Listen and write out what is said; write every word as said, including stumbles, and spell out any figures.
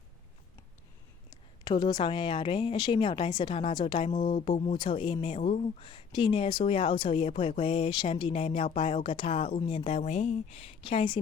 ထို့သောဆောင်ရွက်ရာတွင် အရှိမြောက်တိုင်းစစ်ဌာနချုပ်တိုင်းမှူးဗိုလ်မှူးချုပ်အေးမင်းဦးပြည်နယ်အစိုးရအုပ်ချုပ်ရေးအဖွဲ့ခွဲရှမ်းပြည်နယ်မြောက်ပိုင်းဥက္ကဋ္ဌဦးမြင့်တန်းဝင်းခရိုင်စီ